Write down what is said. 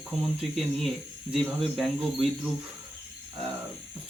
মুখ্যমন্ত্রীকে নিয়ে যেভাবে ব্যঙ্গ বিদ্রুপ।